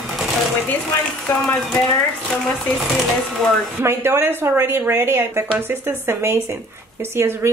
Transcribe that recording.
But with this one, so much better, so much easy, less work. My dough is already ready. The consistency is amazing. You see, it's really